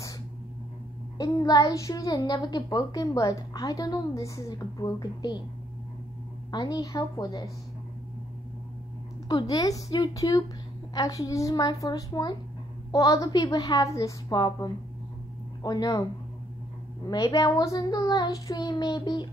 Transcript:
In live streams, I never get broken, but I don't know if this is like a broken thing. I need help with this. So this YouTube, actually this is my first one. Or other people have this problem. Or no. Maybe I wasn't the live stream, maybe.